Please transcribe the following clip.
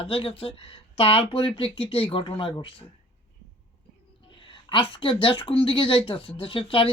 গেছে, তার পরিপ্রেক্ষিতে এই ঘটনা ঘটছে। আজকে দেশ কোন দিকে যাইতেছে, দেশের চারি।